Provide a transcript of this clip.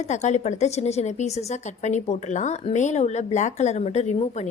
தக்காளி பழத்தை சின்ன சின்ன பீசஸாக கட் பண்ணி போட்டுடலாம். மேலே உள்ள பிளாக் கலரை மட்டும் ரிமூவ் பண்ணி.